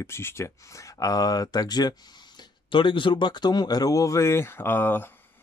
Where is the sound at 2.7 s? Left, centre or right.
Left.